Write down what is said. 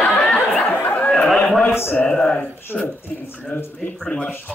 Yeah, like Mike said, I should have taken some notes, but they pretty much